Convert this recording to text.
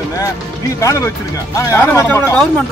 நீங்க பேனர் வச்சிருங்க, நாங்க யாரும் வர மாட்டோம். கவர்மெண்ட்.